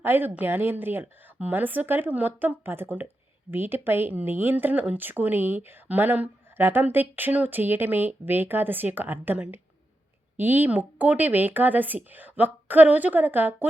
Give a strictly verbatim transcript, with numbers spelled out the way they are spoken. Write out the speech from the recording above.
ఐదు జ్ఞానేంద్రియాలు, మనసు కలిపి మొత్తం పదకొండు. వీటిపై నియంత్రణ ఉంచుకొని మనం రథం దీక్షను చేయటమే ఏకాదశి యొక్క అర్థమండి. ఈ ముక్కోటి ఏకాదశి ఒక్కరోజు కనుక.